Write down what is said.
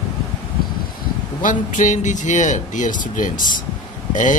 One trend is here, dear students.